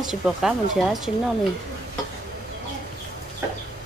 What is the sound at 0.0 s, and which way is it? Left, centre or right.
Speech, centre.